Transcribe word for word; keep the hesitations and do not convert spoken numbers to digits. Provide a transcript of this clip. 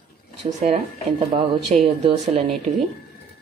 చూసారా ఎంత బాగా వచ్చాయో దోశలు అనేటివి.